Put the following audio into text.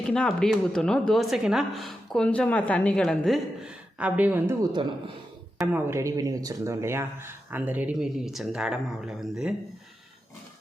அப்படியே ஊற்றணும். தோசைக்குன்னா கொஞ்சமாக தண்ணி கலந்து அப்படியே வந்து ஊற்றணும். அடமாவு ரெடி பண்ணி வச்சுருந்தோம் இல்லையா, அந்த ரெடி பண்ணி வச்சுருந்த அடமாவில் வந்து.